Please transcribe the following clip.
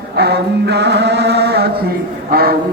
আমরা আছি।